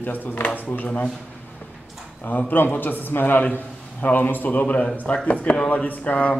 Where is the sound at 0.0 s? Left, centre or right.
Left.